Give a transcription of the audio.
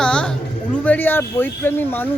উলুবেড়িয়ার বইপ্রেমী মানুষ।